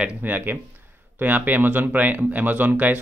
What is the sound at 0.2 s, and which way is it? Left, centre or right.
Speech, right.